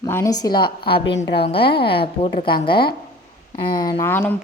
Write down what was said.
மனுஷிலா அப்படின்றவங்க போட்டிருக்காங்க. நானும்.